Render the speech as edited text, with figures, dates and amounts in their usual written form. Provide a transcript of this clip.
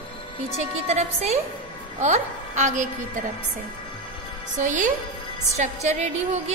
पीछे की तरफ से और आगे की तरफ से। सो ये स्ट्रक्चर रेडी हो गया।